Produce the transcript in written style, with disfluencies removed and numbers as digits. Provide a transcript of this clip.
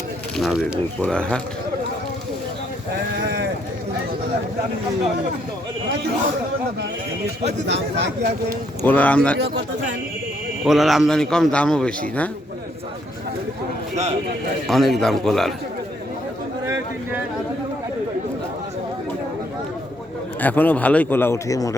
নাজিরপুর কলার হাট। কলার আমদানি কম, দামও বেশি না? অনেক দাম কলার। এখনো ভালোই কলা উঠে মোটা।